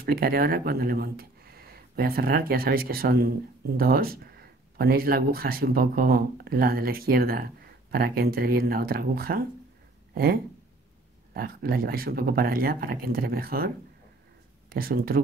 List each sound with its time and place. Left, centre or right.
0.0 s speech: right
14.7 s speech: right